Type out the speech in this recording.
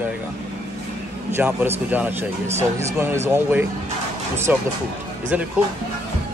जाएगा जहाँ पर इसको जाना चाहिए। So he's going his own way to serve the food. Isn't it cool?